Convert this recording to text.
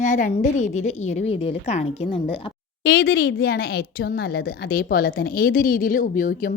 ഞാൻ രണ്ട് രീതിയിൽ ഈ ഒരു വീഡിയോയിൽ കാണിക്കുന്നുണ്ട്. ഏത് രീതിയാണ് ഏറ്റവും നല്ലത്, അതേപോലെ തന്നെ ഏത് രീതിയിൽ ഉപയോഗിക്കുമ്പോൾ.